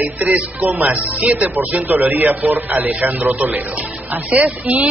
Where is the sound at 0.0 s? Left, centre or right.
Right.